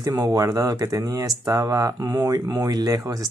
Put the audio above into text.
Último guardado que tenía estaba muy muy lejos.